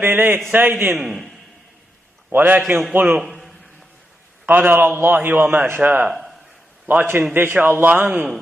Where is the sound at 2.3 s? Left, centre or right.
Right.